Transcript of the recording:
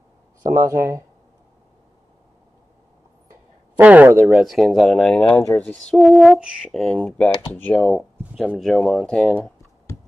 Samaje. For the Redskins out of 99, jersey swatch, and back to Joe Montana.